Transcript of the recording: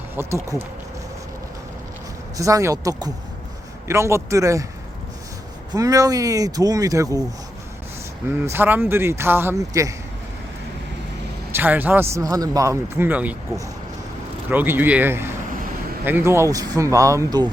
어떻고 세상이 어떻고 이런 것들에 분명히 도움이 되고 사람들이 다 함께 잘 살았으면 하는 마음이 분명히 있고 그러기 위해 행동하고 싶은 마음도.